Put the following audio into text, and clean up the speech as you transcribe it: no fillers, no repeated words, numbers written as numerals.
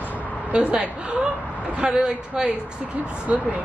It was like, I caught it like twice because it kept slipping.